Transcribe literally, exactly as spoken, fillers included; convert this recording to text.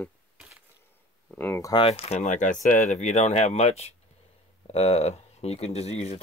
Okay, and like I said, if you don't have much, uh, you can just use your